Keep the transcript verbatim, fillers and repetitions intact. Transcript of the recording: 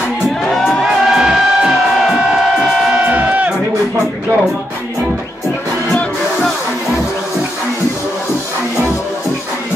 Now here we fucking go.